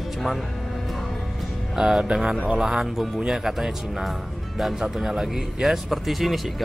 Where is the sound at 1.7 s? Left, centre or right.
Centre.